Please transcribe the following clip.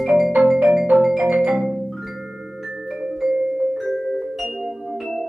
(no speech)